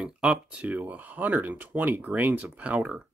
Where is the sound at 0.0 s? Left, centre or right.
Centre.